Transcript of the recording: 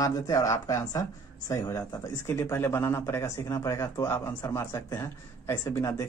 देते और आपका आंसर सही हो जाता। तो इसके लिए पहले बनाना पड़ेगा, सीखना पड़ेगा, तो आप आंसर मार सकते हैं। ऐसे बिना देखे।